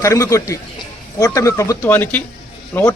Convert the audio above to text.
తరిమికొట్టి కూటమి ప్రభుత్వానికి.